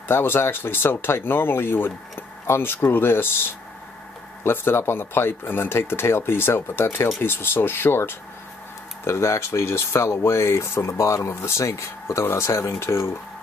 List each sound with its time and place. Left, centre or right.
0.1 s speech: left